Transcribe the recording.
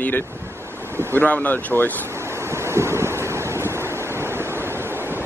Eat it. We don't have another choice.